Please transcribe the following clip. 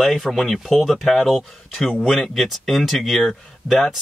From when you pull the paddle to when it gets into gear, that's